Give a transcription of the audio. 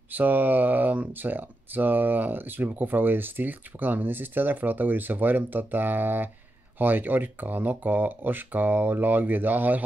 Så ja. Så hvis du lurer på hvorfor det har vært stilt på kanalen min i det siste, det er fordi at det har vært så varmt at jeg har ikke orka noe, orka å lage videoer. Jeg har